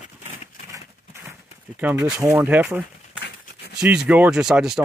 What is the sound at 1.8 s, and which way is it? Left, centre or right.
Speech, centre.